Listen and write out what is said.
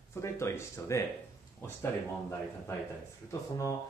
それと一緒で、押したり揉んだり叩いたりすると、その